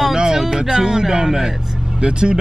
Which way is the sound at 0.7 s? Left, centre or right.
Right.